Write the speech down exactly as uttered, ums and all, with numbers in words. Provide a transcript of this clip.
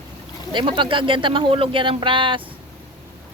Di mo pagkagyan ta mahulog yan ang brass.